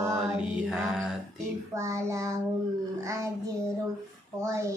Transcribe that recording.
Solihati. Falahum ajrun.